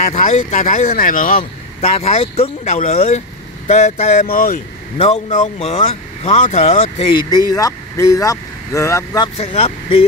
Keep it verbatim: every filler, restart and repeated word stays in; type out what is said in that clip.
Ta thấy ta thấy thế này bà con, ta thấy cứng đầu lưỡi, tê tê môi, nôn nôn mửa, khó thở thì đi gấp, đi gấp, gấp gấp sẽ gấp đi.